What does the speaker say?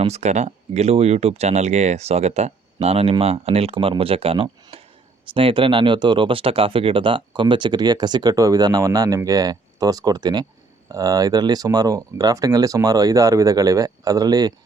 ನಮಸ್ಕಾರ, ಗೆಲುವು ಯೂಟ್ಯೂಬ್ ಚಾನಲ್ಗೆ ಸ್ವಾಗತ. ನಾನು ನಿಮ್ಮ ಅನಿಲ್ ಕುಮಾರ್ ಮುಜಕಾನು. ಸ್ನೇಹಿತರೆ, ನಾನಿವತ್ತು ರೋಬಸ್ಟಾ ಕಾಫಿ ಗಿಡದ ಕೊಂಬೆ ಚಿಗುರಿಗೆ ಕಸಿ ಕಟ್ಟುವ ವಿಧಾನವನ್ನು ನಿಮಗೆ ತೋರಿಸ್ಕೊಡ್ತೀನಿ. ಇದರಲ್ಲಿ ಸುಮಾರು ಗ್ರಾಫ್ಟಿಂಗಲ್ಲಿ ಸುಮಾರು 5-6 ವಿಧಗಳಿವೆ. ಅದರಲ್ಲಿ.